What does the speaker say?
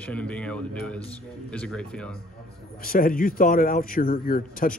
And being able to do it is a great feeling. So had you thought about your touchdown?